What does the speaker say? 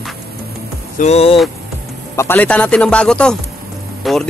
So, papalitan natin ng bago to. Order.